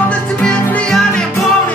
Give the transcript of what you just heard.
Имеет влияние, помни.